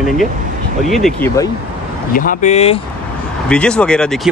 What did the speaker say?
मिलेंगे। और ये देखिए भाई यहाँ पे ब्रिजेस वगैरह देखिए।